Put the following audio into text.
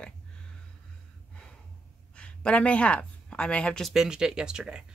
But I may have. I may have just binged it yesterday.